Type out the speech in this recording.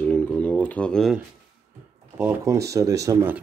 Qonaq otağı. Balkon hissədə isə mətbəx.